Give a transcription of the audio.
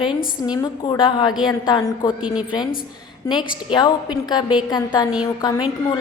Friends, ನಿಮಗೆ ಕೂಡ ಹಾಗೆ ಅಂತ ಅನ್ಕೋತೀನಿ ಫ್ರೆಂಡ್ಸ್. ನೆಕ್ಸ್ಟ್ ಯಾವ ಉಪ್ಪಿನಕಾಯಿ ಬೇಕಂತ ನೀವು ಕಮೆಂಟ್ ಮೂಲಕ.